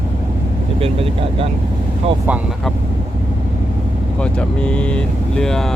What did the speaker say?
นี่เป็นบรรยากาศการเข้าฝั่งนะครับ ก็จะมีเรือ